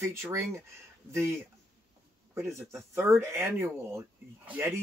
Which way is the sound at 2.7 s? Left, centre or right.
Right.